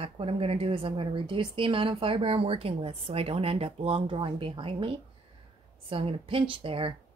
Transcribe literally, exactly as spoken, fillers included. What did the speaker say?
What I'm gonna do is I'm gonna reduce the amount of fiber I'm working with so I don't end up long drawing behind me. So I'm gonna pinch there.